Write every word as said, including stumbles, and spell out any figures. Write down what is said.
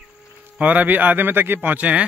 और अभी आधे में तक ही पहुँचे हैं।